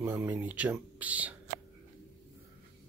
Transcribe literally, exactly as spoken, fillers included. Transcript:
My mini chimps.